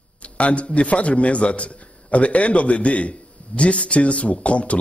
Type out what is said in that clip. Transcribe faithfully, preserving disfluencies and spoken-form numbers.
And the fact remains that at the end of the day, these things will come to